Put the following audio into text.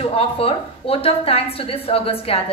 To offer vote of thanks to this august gathering.